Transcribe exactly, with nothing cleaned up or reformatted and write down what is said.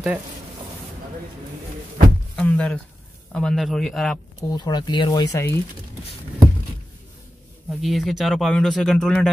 है अंदर, अब अंदर थोड़ी और आपको थोड़ा क्लियर वॉइस आएगी। बाकी इसके चारों पावर विंडो से कंट्रोल।